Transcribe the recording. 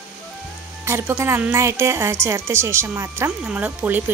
അരപ്പൊക്കെ നന്നായിട്ട് ചേർത്ത ശേഷം മാത്രം നമ്മൾ പുളി